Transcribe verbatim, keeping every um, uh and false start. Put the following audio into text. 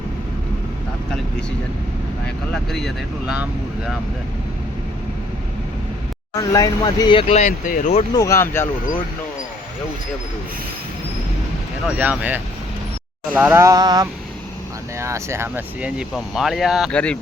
તાત્કાલિક ડિસિઝન. અહીંયા કલાક કરી જતા, એટલું લાંબુ જામ છે. ત્રણ લાઈનમાંથી એક લાઈન થઈ, રોડનું કામ ચાલુ, રોડનું એવું છે બધું, એનો જામ હે. ચાલ આરામ. અને આ છે સામે સીએનજી પંપ માળિયા ગરીબ.